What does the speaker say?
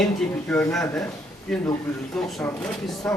En tipik örneği de 1994 İstanbul.